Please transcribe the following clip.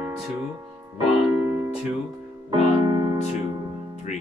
2 1 2 1 2 3.